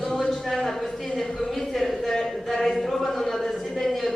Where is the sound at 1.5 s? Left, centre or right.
Centre.